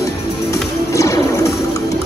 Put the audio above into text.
(no speech)